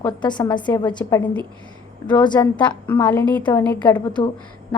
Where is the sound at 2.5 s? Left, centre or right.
Centre.